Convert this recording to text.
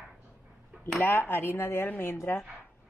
La harina de almendra.